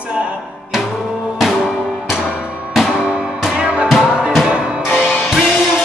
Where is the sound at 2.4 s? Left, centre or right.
Right.